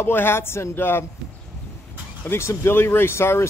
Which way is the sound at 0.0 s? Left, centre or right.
Left.